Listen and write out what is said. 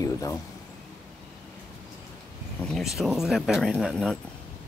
You, though. You're still over there burying that nut.